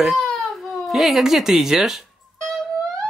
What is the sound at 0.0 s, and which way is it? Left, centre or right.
Baby cry, centre.